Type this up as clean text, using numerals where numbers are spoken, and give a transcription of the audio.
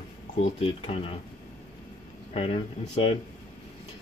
Quilted kind of pattern inside.